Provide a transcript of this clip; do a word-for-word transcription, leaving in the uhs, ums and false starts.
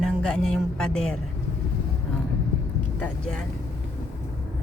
Binangga niya yung pader. Oh, kita dyan.